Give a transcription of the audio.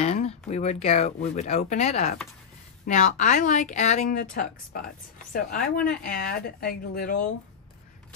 We would open it up. Now I like adding the tuck spots. So I want to add a little